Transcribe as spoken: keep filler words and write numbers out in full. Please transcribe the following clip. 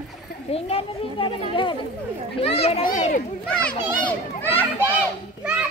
Pinggan, pinggan, pinggan. Pinggan.